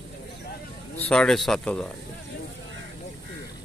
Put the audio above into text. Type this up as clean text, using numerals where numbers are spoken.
7500।